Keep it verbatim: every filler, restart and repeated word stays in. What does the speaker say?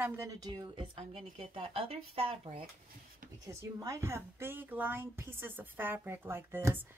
I'm gonna do is I'm gonna get that other fabric, because you might have big lying pieces of fabric like this.